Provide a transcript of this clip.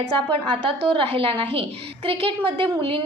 पण आता तो राहिला नाही. क्रिकेटमध्ये मुलींना.